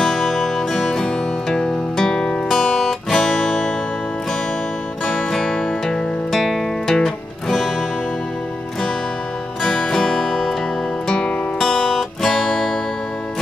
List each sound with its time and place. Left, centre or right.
0.0 s music: centre
3.1 s guitar: centre
5.0 s music: centre
9.6 s music: left
11.1 s music: left
11.6 s music: centre